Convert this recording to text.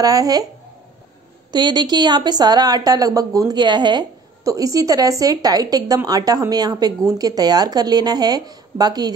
रहा है। तो ये देखिए यहाँ पे सारा आटा लगभग गूंद गया है। तो इसी तरह से टाइट एकदम आटा हमें यहाँ पे गूंद के तैयार कर लेना है। बाकी।